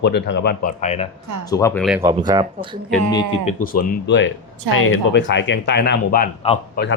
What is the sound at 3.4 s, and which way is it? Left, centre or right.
Speech, centre.